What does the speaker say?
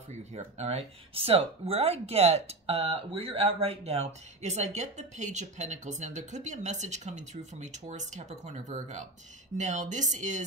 For you here, all right? So where I get, where you're at right now is I get the Page of Pentacles. Now, there could be a message coming through from a Taurus, Capricorn, or Virgo. Now, this is